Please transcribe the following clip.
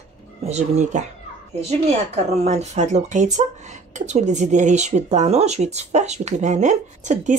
عجبني كاع، يعجبني هكا الرمان في هاد الوقيته، كتولي تزيدي عليه شوية دانون، شوية تفاح، شوية البنان، تدي.